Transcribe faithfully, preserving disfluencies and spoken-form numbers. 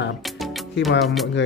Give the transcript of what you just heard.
Khi mà mọi người.